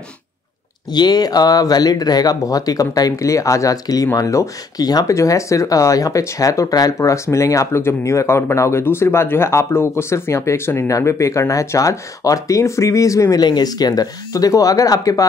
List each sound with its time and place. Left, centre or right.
0.9 s speech: left
5.1 s speech: left
13.4 s speech: left